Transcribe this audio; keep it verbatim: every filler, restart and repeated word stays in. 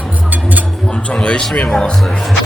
엄청 열심히 먹었어요.